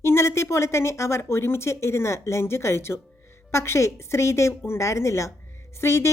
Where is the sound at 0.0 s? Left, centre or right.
Left.